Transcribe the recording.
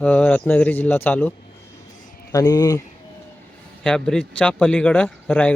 रत्नागिरी जिल्हा चालू आणि ह्या ब्रिजच्या पलीकडं रायगड.